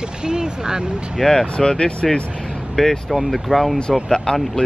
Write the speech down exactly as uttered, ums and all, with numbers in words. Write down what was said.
To Kingsland. Yeah, so this is based on the grounds of the Antlers.